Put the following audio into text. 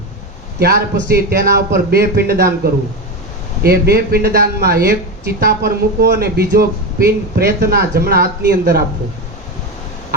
ત્યાર પછી તેના ઉપર બે પિંડદાન કરવું. એ બે પિંડદાનમાં એક ચિતા પર મૂકવો અને બીજો પિંડ પ્રેતના જમણા હાથની અંદર આપવો.